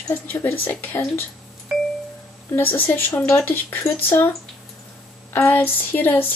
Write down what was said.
Ich weiß nicht, ob ihr das erkennt. Und das ist jetzt schon deutlich kürzer als hier das.